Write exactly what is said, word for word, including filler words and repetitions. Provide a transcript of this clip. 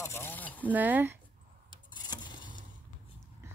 Tá bom, né? Né?